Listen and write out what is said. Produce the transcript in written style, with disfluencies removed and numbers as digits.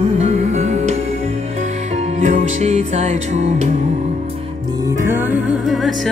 有谁在触摸你的？